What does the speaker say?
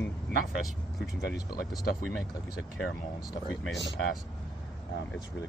Not fresh fruits and veggies, but like the stuff we make, like you said, caramel and stuff we've made in the past. It's really